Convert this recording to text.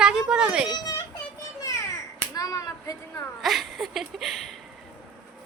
রাখি পরাবে? না না না, ফেটে না।